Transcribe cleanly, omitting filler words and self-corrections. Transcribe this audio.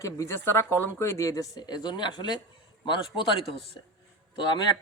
বীজের চারা কলম করে দিয়ে দিচ্ছে, এজন্য আসলে মানুষ প্রতারিত হচ্ছে। তো আমি।